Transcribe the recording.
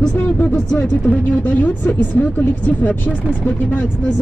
Но, слава богу, сделать этого не удается, и свой коллектив, и общественность поднимается на